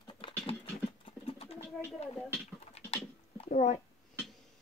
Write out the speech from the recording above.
Not a very good idea. You're right.